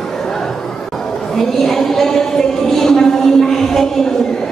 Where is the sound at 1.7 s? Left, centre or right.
Centre.